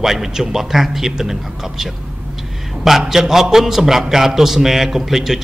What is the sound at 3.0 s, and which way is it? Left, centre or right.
A man's voice, centre.